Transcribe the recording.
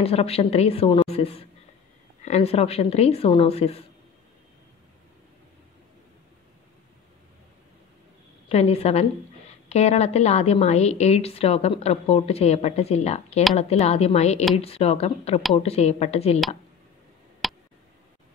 Answer option 3 zoonosis. Answer option 3 zoonosis. 27. കേരളത്തിൽ ആദ്യമായി AIDS രോഗം റിപ്പോർട്ട് ചെയ്യപ്പെട്ട ജില്ല. കേരളത്തിൽ ആദ്യമായി എയ്ഡ്സ് രോഗം റിപ്പോർട്ട് ചെയ്യപ്പെട്ട ജില്ല.